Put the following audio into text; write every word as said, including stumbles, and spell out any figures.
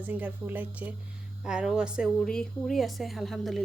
Zinger ফুল আইছে, আরও আছে উড়ি, উড়ি আছে আলহামদুলিল্লাহ।